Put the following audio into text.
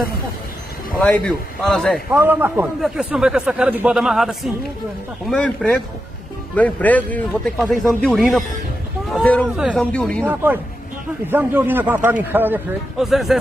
Fala aí, Bill. Fala, Zé. Fala, Marconi. Onde é que esse homem vai com essa cara de bode amarrada assim? O meu emprego, pô. Meu emprego, e vou ter que fazer exame de urina, pô. Fazer um exame de urina. Uma coisa, exame de urina com a cara inchada desse jeito. Ô, Zé.